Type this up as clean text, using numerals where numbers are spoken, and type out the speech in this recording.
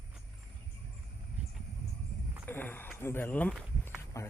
വെള്ളം.